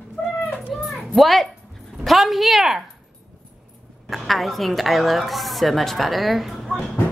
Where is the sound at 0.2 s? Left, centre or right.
Centre.